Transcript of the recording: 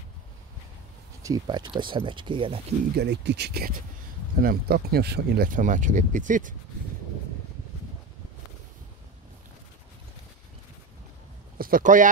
Csípácska szemecskéje neki, igen, egy kicsiket. Nem taknyos, illetve már csak egy picit. Azt a kaját.